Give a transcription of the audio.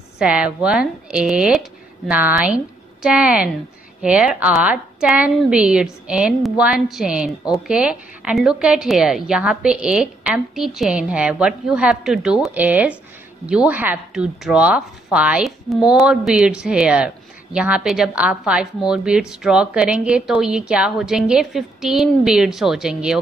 7, 8, 9, 10. Here are 10 beads in one chain. Okay, and look at here, यहाँ पे एक empty chain है. What you have to do is you have to draw 5 more beads here. यहाँ पे जब आप 5 more beads draw करेंगे तो ये क्या हो जाएंगे, 15 beads हो जाएंगे.